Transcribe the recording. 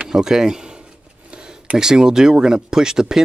Okay, next thing we'll do, we're going to push the pin.